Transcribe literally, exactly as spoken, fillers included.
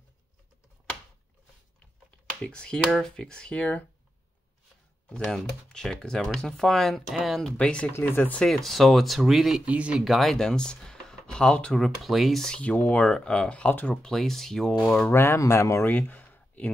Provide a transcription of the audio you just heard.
Fix here, fix here. Then check is everything fine, and basically that's it. So it's really easy guidance how to replace your uh, how to replace your RAM memory. In